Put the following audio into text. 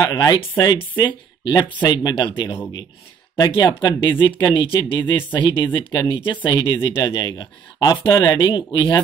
Right side से left side में डालते रहोगे, ताकि आपका डिजिट का नीचे डिजिट, सही डिजिट का नीचे सही डिजिट आ जाएगा। After adding we have